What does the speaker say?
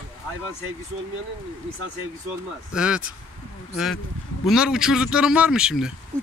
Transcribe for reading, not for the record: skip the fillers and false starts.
Hayvan sevgisi olmayanın insan sevgisi olmaz. Evet. Evet. Bunlar uçurdukların var mı şimdi?